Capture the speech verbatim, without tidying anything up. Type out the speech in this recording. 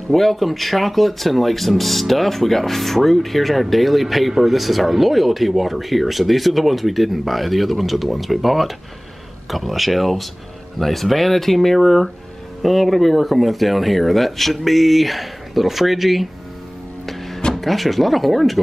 Welcome chocolates and like some stuff. We got fruit. Here's our daily paper. This is our loyalty water here. So these are the ones we didn't buy. The other ones are the ones we bought. A couple of shelves. A nice vanity mirror. Uh, what are we working with down here? That should be a little fridgy. Gosh, there's a lot of horns going.